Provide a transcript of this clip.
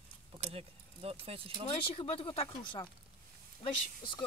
Pokaż, jak twoje coś robi. Moje się chyba tylko tak rusza. Weź.